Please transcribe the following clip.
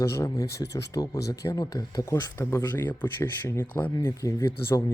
Зажими і всю цю штуку закинути. Також в тебе вже є почищені клемники від зовнішнього.